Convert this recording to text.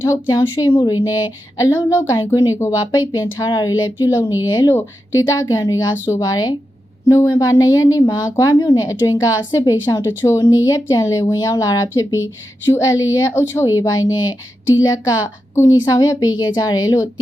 ထုတ်ပြောင်းရွှေ့မှုတွေနဲ့အလုပ်လုပ်ကိုင်ခွင့်တွေကိုပါပိတ်ပင်ထားတာတွေလည်းပြုလုပ်နေတယ်လို့ဒေသခံတွေကဆိုပါတယ်။နိုဝင်ဘာ2ရက်နေ့မှာဂွမြို့နယ်အတွင်းကစစ်ဘေးရှောင်တချို့နေရပ်ပြန်လည်ဝင်ရောက်လာတာဖြစ်ပြီး ULA ရဲ့အုပ်ချုပ်ရေးပိုင်းနဲ့ဒီလက်ကကူညီဆောင်ရွက်ပေးခဲ့ကြတယ်လို့။